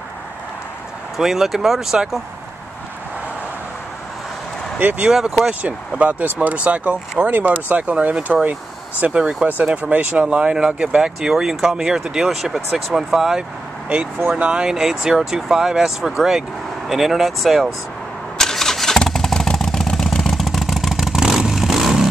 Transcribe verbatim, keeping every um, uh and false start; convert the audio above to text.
Clean looking motorcycle. If you have a question about this motorcycle or any motorcycle in our inventory, simply request that information online and I'll get back to you. Or you can call me here at the dealership at six one five, eight four nine, eight zero two five. Ask for Greg in Internet Sales.